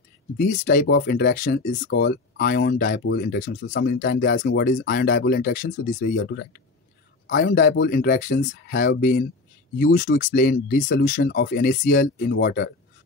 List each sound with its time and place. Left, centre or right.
0.4 s speech: left